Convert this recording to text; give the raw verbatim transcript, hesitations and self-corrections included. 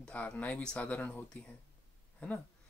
धारणाएं भी साधारण होती हैं, है ना।